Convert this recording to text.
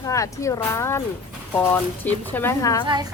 ค่ะที่ร้านพรทิพย์ใช่ไหมคะ ใช่.